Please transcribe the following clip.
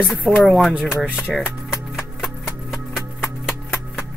Is the Four of Wands reversed here?